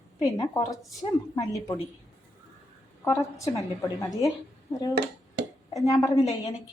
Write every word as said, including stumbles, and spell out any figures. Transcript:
പിന്നെ കുറച്ച് മല്ലിപ്പൊടി, കുറച്ച് മല്ലിപ്പൊടി മതിയേ. ഒരു ഞാൻ പറഞ്ഞില്ലേ എനിക്ക്.